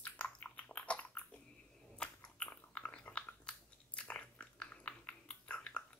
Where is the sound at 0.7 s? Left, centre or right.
Left.